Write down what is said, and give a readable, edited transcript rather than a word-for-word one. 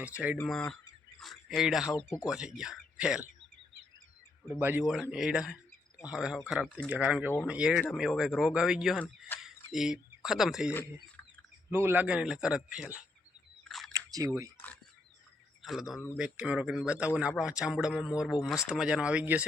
સાઈડમાં એડા હાવ ભૂકો થઈ ગયા, ફેલ. આપણે બાજુવાળાને એડા તો હવે હાવ ખરાબ થઈ ગયા, કારણ કે એરડામાં એવો કંઈક રોગ આવી ગયો ને એ ખતમ થઈ જાય છે. લૂ લાગે ને એટલે તરત ફેલ જી હોય. હાલો તો બેક કેમેરો કરીને બતાવું ને, આપણા ચામડામાં મોર બહુ મસ્ત મજાનો આવી ગયો છે.